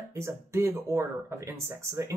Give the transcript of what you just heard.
Is a big order of insects. So the